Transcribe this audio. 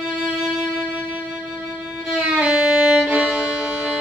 (no speech)